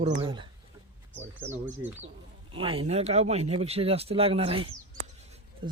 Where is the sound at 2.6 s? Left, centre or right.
Right.